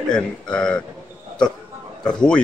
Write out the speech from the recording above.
En dat hoor je.